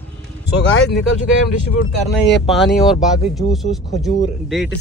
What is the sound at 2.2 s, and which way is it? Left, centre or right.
Speech, centre.